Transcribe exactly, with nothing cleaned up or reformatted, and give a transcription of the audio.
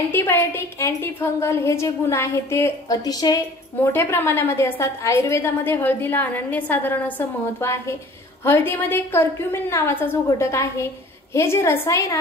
Antibiotic, antifungal हे जे गुण आहेत ते अतिशय मोठ्या प्रमाणामध्ये असतात. आयुर्वेदामध्ये हळदीला अनन्यसाधारण असं महत्त्व आहे. हळदीमध्ये कर्क्युमिन नावाचा जो घटक आहे, हे जे रसायन.